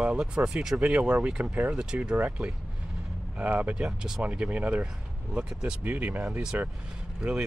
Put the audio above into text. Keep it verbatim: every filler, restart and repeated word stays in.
Uh, look for a future video where we compare the two directly. Uh, but yeah, just wanted to give you another look at this beauty, man. These are really